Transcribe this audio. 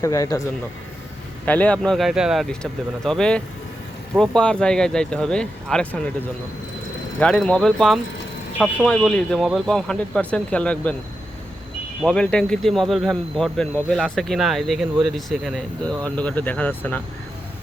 গাড়িটার জন্য, তাহলে আপনার গাড়িটা আর ডিস্টার্ব দেবে না। তবে প্রপার জায়গায় যাইতে হবে RX 100-এর জন্য। গাড়ির মোবিল পাম্প সবসময় বলি যে মোবিল পাম্প 100% খেয়াল রাখবেন। মোবিল ট্যাঙ্কিতে মোবিল ভরবেন, মোবিল আছে কি না এই দেখেন ভরে দিচ্ছে এখানে, অন্ধকারটা দেখা যাচ্ছে না।